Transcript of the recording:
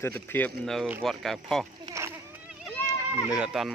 ទិដ្ឋភាពនៅវត្តកែវផុស មនុស្សអត់ទាន់។